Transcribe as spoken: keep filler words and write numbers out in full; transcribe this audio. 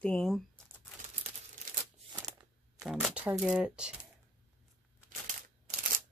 theme from Target.